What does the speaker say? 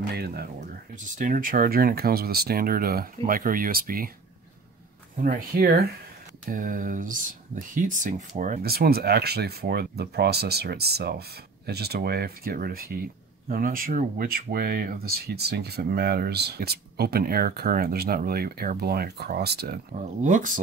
Made in that order. It's a standard charger and it comes with a standard micro USB. And right here is the heatsink for it. This one's actually for the processor itself. It's just a way to get rid of heat. Now, I'm not sure which way of this heatsink, if it matters. It's open air current. There's not really air blowing across it. Well, it looks